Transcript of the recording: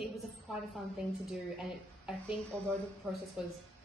It was quite a fun thing to do, and I think although the process was